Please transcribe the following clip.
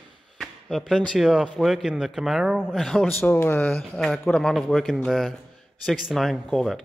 Plenty of work in the Camaro and also a good amount of work in the 69 Corvette.